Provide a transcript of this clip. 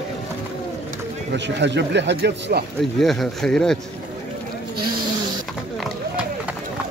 شي حاجة مليحة ديال الصلاح. اييه خيرات.